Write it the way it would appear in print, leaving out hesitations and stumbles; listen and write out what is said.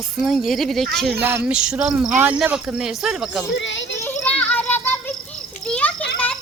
Yeri bile kirlenmiş. Şuranın haline bakın Nehir. Söyle bakalım. Zehra arada bir diyor ki ben.